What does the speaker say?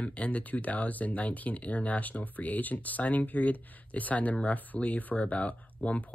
In the 2019 international free agent signing period, they signed him roughly for about 1.